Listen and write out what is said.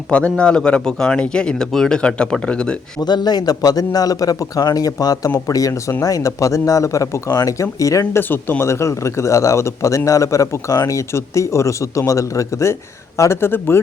14 பரப்பு காணிக்க இந்த வீடு கட்டப்பட்டிருக்குது. முதல்ல இந்த 14 பரப்பு காணியை பார்த்தோம் அப்படின்னு சொன்னால் இந்த 14 பரப்பு காணிக்கும் 2 சுத்து மதில்கள் இருக்குது. அதாவது 14 பரப்பு காணியை சுற்றி ஒரு சுத்து மதில் இருக்குது. அடுத்தது.